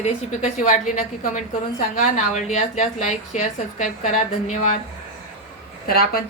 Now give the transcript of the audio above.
Recipe कशी वाटली नक्की कमेंट करून सांगा आणि आवडली असल्यास like, share, subscribe करा. धन्यवाद. तर आपण.